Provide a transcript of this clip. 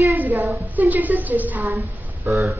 Years ago, since your sister's time.